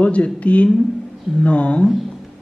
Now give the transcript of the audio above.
যে 3 নং।